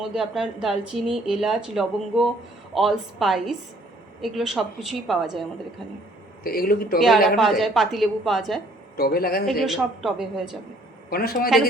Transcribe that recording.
মধ্যে আপনার দালচিনি, এলাচ, লবঙ্গ, অল স্পাইস, এগুলো সব কিছুই পাওয়া যায় আমাদের এখানে। তো এগুলো কি টবে লাগানো যায়? পেয়ারা পাওয়া যায়, পাতিলেবু পাওয়া যায়। টবে লাগানো যায়? এগুলো সব টবে হয়ে যাবে। অনেক সময়। কেন?